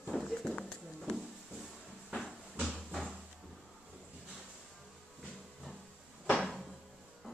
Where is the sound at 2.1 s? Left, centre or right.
Centre.